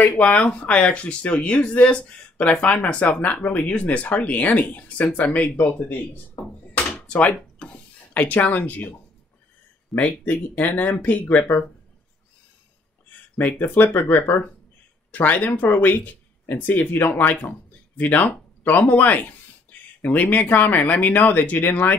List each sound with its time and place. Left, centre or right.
0.0 s speech: left
7.1 s a sound: centre
8.1 s speech: left
9.9 s speech: left
13.4 s speech: left